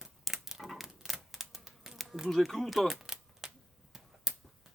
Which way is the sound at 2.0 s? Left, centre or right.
Centre.